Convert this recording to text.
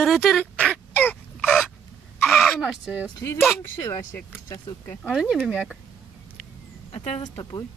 12 jest. Czyli zwiększyłaś jakąś czasówkę. Ale nie wiem jak. A teraz zastopuj.